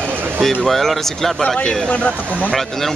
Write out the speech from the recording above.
Y voy a reciclar para tener un